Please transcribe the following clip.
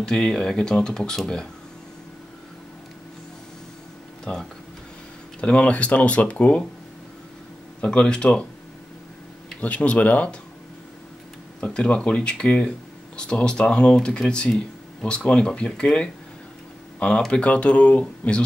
A jak je to na to k sobě. Tak. Tady mám nachystanou slepku. Takhle, když to začnu zvedat, tak ty dva kolíčky z toho stáhnou ty krycí voskované papírky a na aplikátoru mi